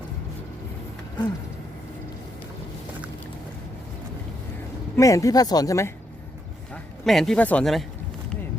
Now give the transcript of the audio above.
ไม่เห็นพี่พัดสอนใช่ไหม ไม่เห็นพี่พัดสอนใช่ไหม ไม่เห็น.